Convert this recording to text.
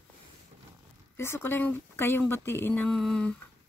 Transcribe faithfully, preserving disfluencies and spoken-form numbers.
Gusto ko lang kayong batiin ng